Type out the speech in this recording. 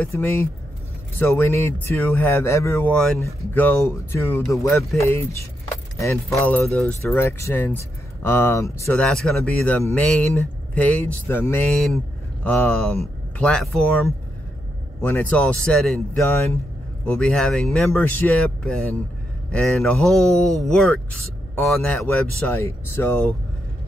With me. So we need to have everyone go to the web page and follow those directions. So that's going to be the main page, the main platform. When it's all said and done, we'll be having membership and the whole works on that website. So